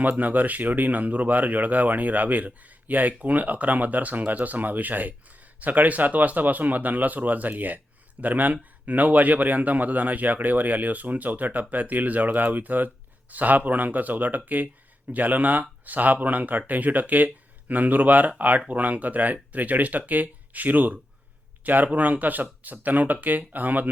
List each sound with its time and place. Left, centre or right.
0.0 s speech: right